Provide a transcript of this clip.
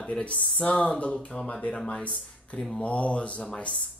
Madeira de sândalo, que é uma madeira mais cremosa, mais